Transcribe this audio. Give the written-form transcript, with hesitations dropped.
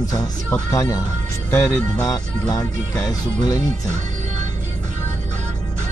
Spotkania 4-2 dla GKS-u Golenice.